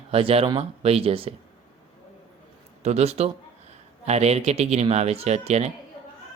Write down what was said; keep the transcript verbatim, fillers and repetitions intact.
હજારોમાં વહી જશે. તો દોસ્તો, આ રેર કેટેગરીમાં આવે છે અત્યારે.